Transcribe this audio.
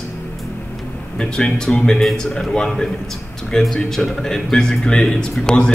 Between 2 minutes and 1 minute to get to each other, and basically it's because